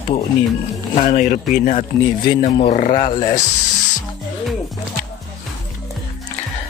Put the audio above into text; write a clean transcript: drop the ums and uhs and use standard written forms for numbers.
Po ni Nanay Rupina at ni Vina Morales.